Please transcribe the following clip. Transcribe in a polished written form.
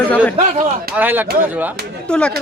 2.5 লাখ টাকা জোড়া। 2 লাখের।